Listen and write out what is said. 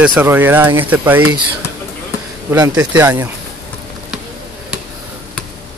Desarrollará en este país durante este año.